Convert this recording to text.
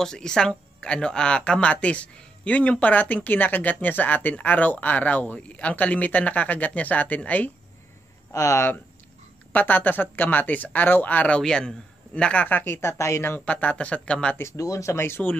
Isang kamatis. Yun yung parating kinakagat niya sa atin araw-araw. Ang kalimitan nakakagat niya sa atin ay patatas at kamatis. Araw-araw yan. Nakakakita tayo ng patatas at kamatis doon sa may sulok.